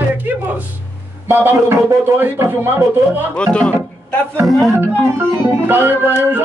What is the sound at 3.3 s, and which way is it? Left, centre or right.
Speech, centre.